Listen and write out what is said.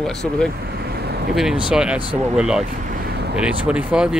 That sort of thing. Give you an insight as to what we're like. Been here 25 years.